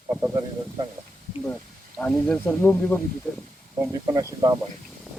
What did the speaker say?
खताचा रिझल्ट चांगला. बर, आणि जर सर लोंबी बघितली तर? लोंबी पण अशी लांब आहे.